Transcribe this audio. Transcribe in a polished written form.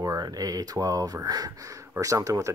or an AA12 or something with a